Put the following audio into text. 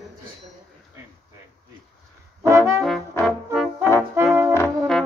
2, 1, 2, 3.